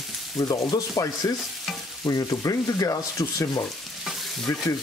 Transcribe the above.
With all the spices, we're going to bring the gas to simmer, which is